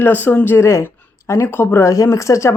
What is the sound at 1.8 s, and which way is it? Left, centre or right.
Speech, left.